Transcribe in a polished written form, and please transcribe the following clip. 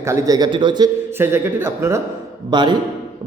খালি জায়গাটি রয়েছে সেই জায়গাটির আপনারা বাড়ি।